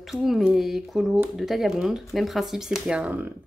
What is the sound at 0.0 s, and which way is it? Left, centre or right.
Speech, centre.